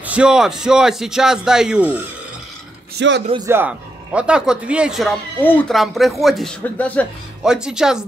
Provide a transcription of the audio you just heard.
Все, все, сейчас даю. Все, друзья. Вот так вот вечером, утром приходишь, вот даже вот сейчас.